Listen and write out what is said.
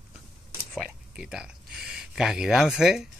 Fuera, quitadas. Caguidance.